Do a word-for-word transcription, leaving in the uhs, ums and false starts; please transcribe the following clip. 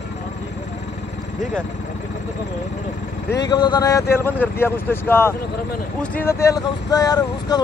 ठीक है ठीक है, बता ना यार तेल बंद कर दिया कुछ तो इसका, उस चीज का तेल उसका यार उसका।